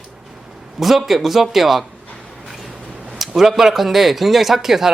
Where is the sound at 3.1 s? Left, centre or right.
Centre.